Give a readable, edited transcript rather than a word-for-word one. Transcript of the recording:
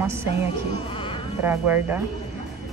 Uma senha aqui pra guardar.